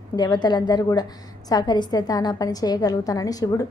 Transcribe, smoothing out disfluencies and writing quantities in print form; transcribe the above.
దేవతలందరూ కూడా సహకరిస్తే తాను ఆ పని చేయగలుగుతానని శివుడు.